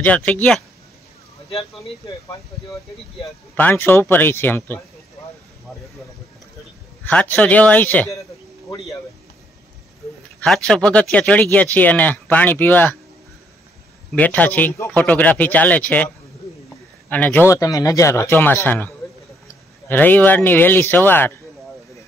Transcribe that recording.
1000 થઈ ગયા. 1000 તો નહીં છે, 500 જેવા ચડી ગયા છે. 500 ઉપર હશે એમ તો, 700 જેવા હશે. ઘોડી આવે. 700 પગથિયા ચડી ગયા છીએ અને પાણી પીવા બેઠા છીએ. ફોટોગ્રાફી ચાલે છે અને જુઓ તમે નજારો ચોમાસાનો, રવિવારની વહેલી સવાર.